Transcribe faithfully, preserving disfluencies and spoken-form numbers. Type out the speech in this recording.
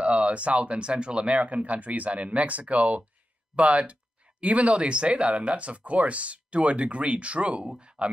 uh, South and Central American countries and in Mexico. But even though they say that, and that's, of course, to a degree true, I